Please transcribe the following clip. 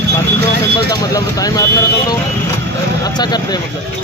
बाकी तो सिंपल था, मतलब टाइम हाथ में रहता तो अच्छा करते हैं मतलब।